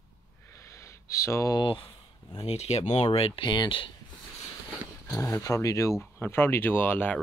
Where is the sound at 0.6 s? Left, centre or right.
Left.